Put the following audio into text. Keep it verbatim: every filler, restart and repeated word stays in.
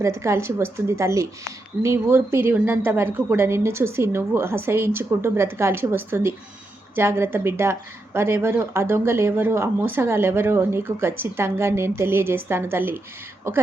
బ్రతకాల్సి వస్తుంది తల్లి. నీ ఊపిరి ఉన్నంత వరకు కూడా నిన్ను చూసి నువ్వు అసహించుకుంటూ బ్రతకాల్సి వస్తుంది. జాగ్రత్త బిడ్డ. వారెవరో, ఆ దొంగలు ఎవరో, ఆ మోసగాళ్ళు ఎవరో నీకు ఖచ్చితంగా నేను తెలియజేస్తాను తల్లి. ఒక.